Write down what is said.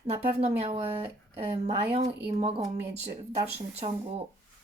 Na pewno miały, mają i mogą mieć w dalszym ciągu.